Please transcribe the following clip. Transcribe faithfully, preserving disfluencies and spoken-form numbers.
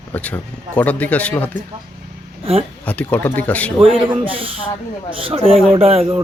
আচ্ছা, কটার দিকে আসলো হাতি? হ্যাঁ? হাতি কটার দিকে আসলো? ওই এরকম সাড়ে এগারোটা এগারোটা।